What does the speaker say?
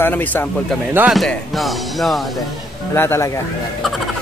Sana may sample kami. No, ate? No, ate. Wala talaga. Wala talaga.